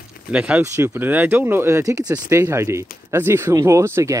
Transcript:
Like, how stupid. And I don't know, I think it's a state ID. That's even worse again.